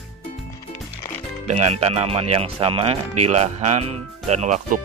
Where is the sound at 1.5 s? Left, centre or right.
Right.